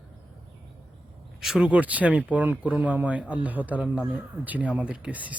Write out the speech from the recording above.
শুরু করছি আমি পরম করুণাময় আল্লাহ তাআলার নামে, যিনি আমাদেরকে।